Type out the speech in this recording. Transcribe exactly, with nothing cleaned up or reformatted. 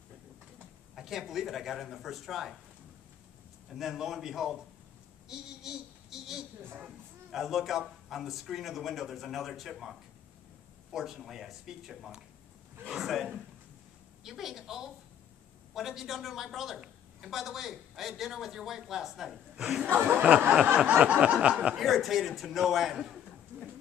I can't believe it, I got it in the first try. And then lo and behold, ee, ee, ee, ee, ee. I look up on the screen of the window, there's another chipmunk. Fortunately, I speak chipmunk. He said, "You big oaf, what have you done to my brother? And by the way, I had dinner with your wife last night." Irritated to no end.